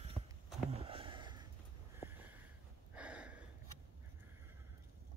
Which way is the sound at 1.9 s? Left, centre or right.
Centre.